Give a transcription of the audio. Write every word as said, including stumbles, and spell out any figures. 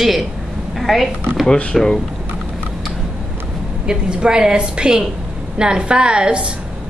Shit. Alright? For sure. Get these bright ass pink ninety-fives.